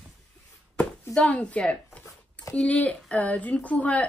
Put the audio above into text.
Donc, il est d'une